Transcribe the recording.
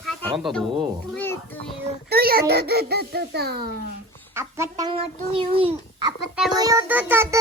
잘한다, 너. 뚜유 뚜유 뚜유 뚜유. 아빠 땅어 뚜유. 아빠 땅어 뚜유.